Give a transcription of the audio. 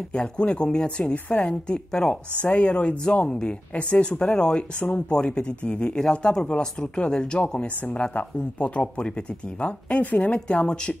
e alcune combinazioni differenti, però 6 eroi zombie e 6 supereroi sono un po' ripetitivi. In realtà proprio la struttura del gioco mi è sembrata un po' troppo ripetitiva. E infine mettiamoci